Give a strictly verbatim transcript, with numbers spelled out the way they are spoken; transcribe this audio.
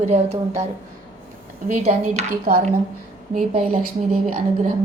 గురవుతూ ఉంటారు. వీటన్నిటికీ కారణం మీపై లక్ష్మీదేవి అనుగ్రహం.